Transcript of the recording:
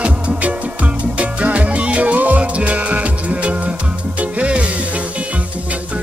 Guide me, oh Jah Jah. Hey.